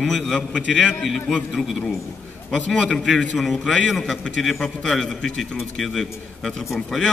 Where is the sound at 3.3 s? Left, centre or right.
Centre.